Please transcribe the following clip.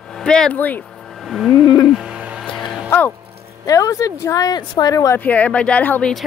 Bad leaf. Oh, there was a giant spider web here, and my dad helped me tear.